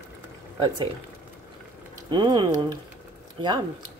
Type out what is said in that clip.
Let's see. Yum.